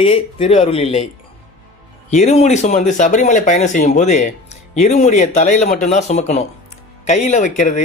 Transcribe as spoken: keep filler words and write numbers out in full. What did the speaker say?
திரு அருள் இல்லை. இருமுடி சுமந்து சபரிமலை பயணம் செய்யும் போது இருமுடியை தலையில் மட்டும்தான் சுமக்கணும். கையில் வைக்கிறது.